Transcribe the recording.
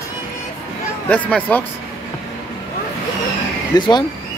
That's my socks. This one?